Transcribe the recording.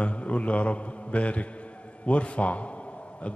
نقول له يا رب بارك وارفع.